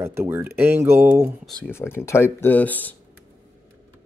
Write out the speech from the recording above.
At the weird angle. Let's see if I can type this.